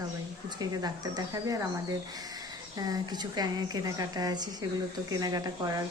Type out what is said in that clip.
সবাই পুচকেকে ডাক্তার দেখাবে, আর আমাদের কিছু কেনাকাটা আছে, সেগুলো তো কেনাকাটা করার।